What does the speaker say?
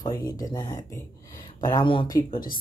For you denied me. But I want people to